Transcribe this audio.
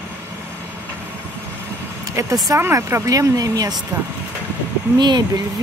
Это самое проблемное место. Мебель,